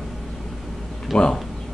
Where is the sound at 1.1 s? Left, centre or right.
Left.